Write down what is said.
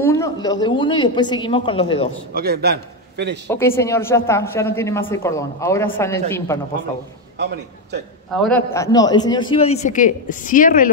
Uno, los de uno y después seguimos con los de dos. Okay, done. Finish. Ok, señor, ya está, ya no tiene más el cordón. Ahora sane el tímpano, por favor. How many? Check. Ahora, no, el señor Shiva dice que cierre.